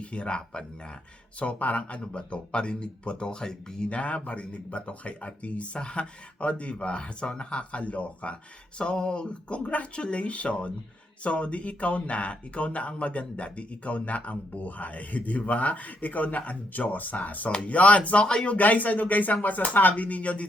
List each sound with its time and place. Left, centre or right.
0.0 s speech: left
3.8 s speech: left
18.5 s speech: left